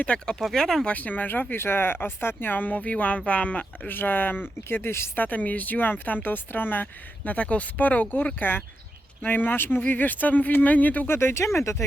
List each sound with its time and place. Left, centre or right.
0.0 s speech: centre
0.3 s speech: centre
0.9 s speech: left
3.8 s speech: left
5.1 s speech: left
11.1 s speech: left